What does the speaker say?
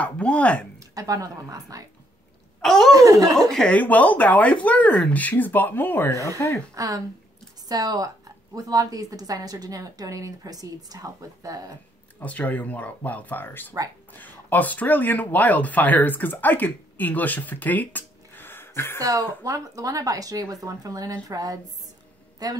One. I bought another one last night. Oh, okay. Well, now I've learned. She's bought more. Okay. So with a lot of these, the designers are donating the proceeds to help with the Australian wildfires. Right. Australian wildfires, because I can Englishificate. So the one I bought yesterday was the one from Linen and Threads. They have